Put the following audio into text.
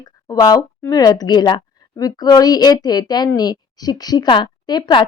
Wow मिळत गेला. विक्रोळी येथे त्यांनी शिक्षिका ते.